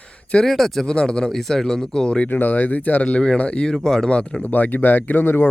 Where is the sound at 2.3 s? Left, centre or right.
Left.